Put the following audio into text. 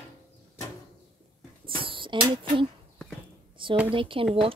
anything, so they can walk.